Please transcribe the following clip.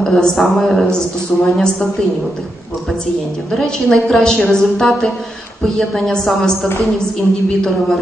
Саме застосування статинів у тих пацієнтів. До речі, найкращі результати поєднання саме статинів з інгібіторами.